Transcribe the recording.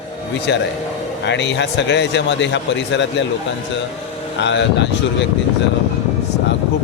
विचार आहे. आणि ह्या सगळ्या ह्याच्यामध्ये ह्या परिसरातल्या लोकांचं, दानशूर व्यक्तींचं खूप.